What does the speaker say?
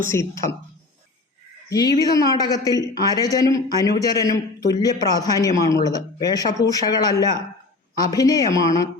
സിദ്ധം. ജീവിത നാടകത്തിൽ അരജനും അനുചരനും തുല്യ പ്രാധാന്യമാണുള്ളത്. വേഷഭൂഷകളല്ല, അഭിനയമാണ്.